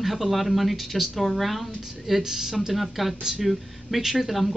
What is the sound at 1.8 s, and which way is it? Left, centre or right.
Speech, centre.